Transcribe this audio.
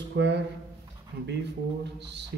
Square, B4, C.